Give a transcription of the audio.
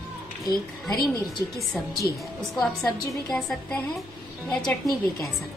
एक हरी मिर्ची की सब्जी है, उसको आप सब्जी भी कह सकते हैं या चटनी भी कह सकते हैं।